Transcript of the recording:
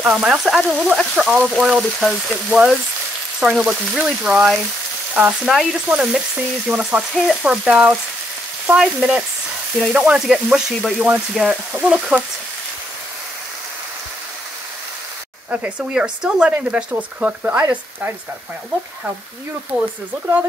I also added a little extra olive oil because it was starting to look really dry. So now you just want to mix these. You want to saute it for about 5 minutes. You don't want it to get mushy, but you want it to get a little cooked. Okay, so we are still letting the vegetables cook, but I just got to point out, look how beautiful this is. Look at all the